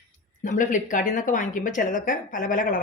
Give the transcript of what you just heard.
നമ്മൾ ഫ്ലിപ്കാർട്ടിൽ നിന്നൊക്കെ വാങ്ങിക്കുമ്പോൾ ചിലതൊക്കെ പല പല കളർ.